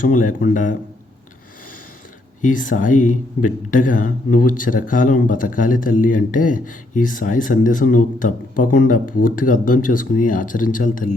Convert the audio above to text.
లేకుండా ఈ సాయి బిడ్డగా నువ్వు చిరకాలం బతకాలి తల్లి అంటే ఈ సాయి సందేశం నువ్వు తప్పకుండా పూర్తిగా అర్థం చేసుకుని ఆచరించాలి తల్లి.